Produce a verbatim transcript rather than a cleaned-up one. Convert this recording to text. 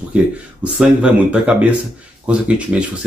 Porque o sangue vai muito para a cabeça, consequentemente você